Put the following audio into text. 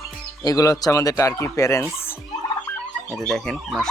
এগুলো হচ্ছে আমাদের টার্কির প্যারেন্টস। এতে দেখেন।